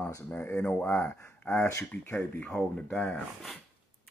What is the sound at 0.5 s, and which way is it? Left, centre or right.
Speech, centre.